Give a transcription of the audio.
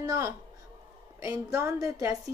No. ¿En dónde te has